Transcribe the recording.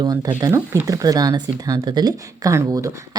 ಇರುವಂಥದ್ದನ್ನು ಪಿತೃಪ್ರಧಾನ ಸಿದ್ಧಾಂತದಲ್ಲಿ ಕಾಣ್ಬೋದು.